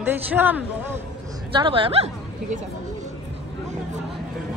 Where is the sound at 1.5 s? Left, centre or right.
Centre.